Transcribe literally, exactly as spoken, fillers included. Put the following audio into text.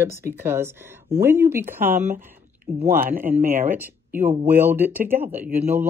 Because when you become one in marriage, you're welded together. You're no